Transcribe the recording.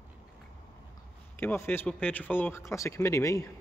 Give our Facebook page a follow, Classic Mini Me.